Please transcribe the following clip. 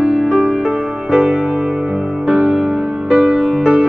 (no speech)